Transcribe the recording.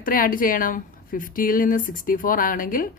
എത്ര ആഡ് ചെയ്യണം? 50-ൽ നിന്ന് 64 ആണെങ്കിൽ.